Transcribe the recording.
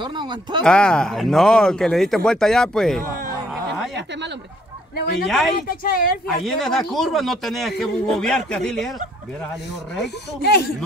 No aguantó. Ah, no, que le diste vuelta ya, pues. Este mal hombre. Y ahí en esa curva no tenías que gobiarte así, ligero. Hubiera salido recto.